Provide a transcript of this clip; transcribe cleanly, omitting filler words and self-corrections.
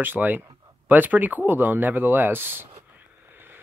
Searchlight. But it's pretty cool though, nevertheless.